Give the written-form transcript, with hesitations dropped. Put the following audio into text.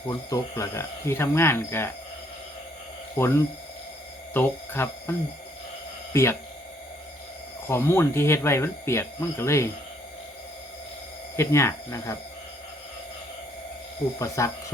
ฝนตกแล้วก็ที่ทำงานก็ ฝน ตกครับ มัน เปียก ข้อมูลที่เฮ็ดไว้มันเปียกมันก็เลย เฮ็ดยากนะครับ อุปสรรค